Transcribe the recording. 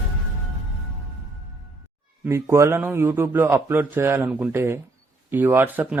మీ కోళ్లను యూట్యూబ్లో అప్లోడ్ చేయాలనుకుంటే ఈ వాట్సాప్.